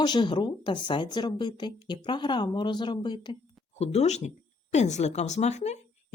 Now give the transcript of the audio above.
Може гру та сайт зробити і програму розробити. Художник пензликом змахне.